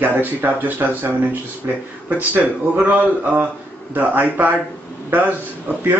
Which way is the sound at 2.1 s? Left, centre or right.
Right.